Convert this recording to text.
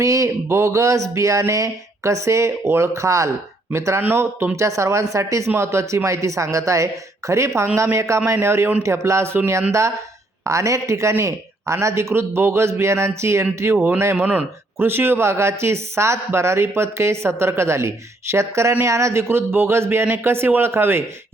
तुम्ही बोगस बियाणे कसे ओळखाल? मित्रांनो, तुमच्या सर्वांसाठीच महत्त्वाची माहिती सांगत आहे. खरीप हंगाम एका महिन्यावर येऊन ठेपला असून यंदा अनेक ठिकाणी अनधिकृत बोगस बियाणांची एंट्री होऊ नये म्हणून कृषी विभागाची 7 भरारी पथके सतर्क झाली. शेतकऱ्यांनी अनधिकृत बोगस बियाणे कसे ओळखावे?